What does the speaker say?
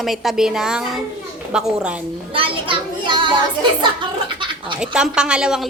May tabi ng bakuran. Dali ka, kuya. Oh, ito ang pangalawang.